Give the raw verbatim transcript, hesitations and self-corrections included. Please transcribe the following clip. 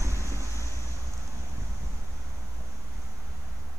(no speech)